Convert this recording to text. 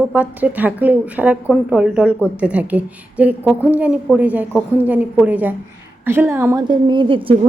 পাত্রে থাকলেও সারাক্ষণ টলটল করতে থাকে যে কখন জানি পড়ে যায়, কখন জানি পড়ে যায়। আসলে আমাদের মেয়েদের জীবন।